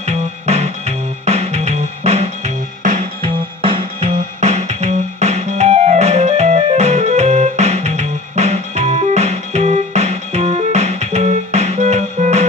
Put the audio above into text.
(no speech)